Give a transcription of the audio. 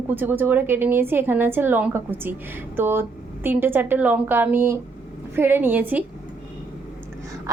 কুচি কুচি করে কেটে নিয়েছি। এখানে আছে লঙ্কা কুচি, তো 3টে 4টে লঙ্কা আমি ফেড়ে নিয়েছি।